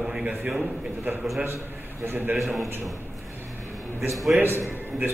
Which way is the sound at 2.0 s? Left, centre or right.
Right.